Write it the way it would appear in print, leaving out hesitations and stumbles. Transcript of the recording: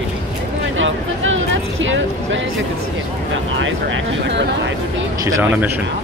Like, oh, that's cute. Especially since the eyes are actually like where the eyes would be. She's on a mission.